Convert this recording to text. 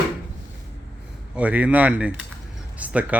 Оригінальний стакан.